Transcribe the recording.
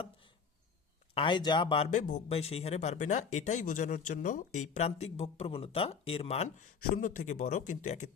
আয় যা বাড়বে ভোগ ব্যয় সেই হারে বাড়বে না, এটাই বোঝানোর জন্য এই প্রান্তিক ভোগ প্রবণতা এর মান 0 থেকে বড় কিন্তু 1-এর।